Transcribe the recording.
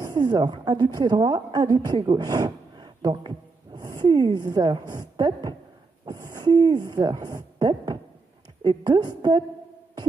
Scissor, un du pied droit, un du pied gauche. Donc, scissor step, scissor step, et deux steps.